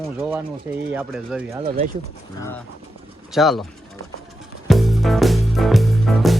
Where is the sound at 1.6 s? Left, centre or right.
Right.